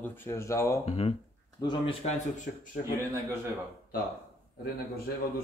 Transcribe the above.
Przyjeżdżało. Dużo mieszkańców przychodziło. I rynek ożywał. Tak, rynek ożywał, dużo.